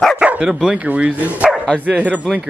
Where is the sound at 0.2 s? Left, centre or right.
Centre.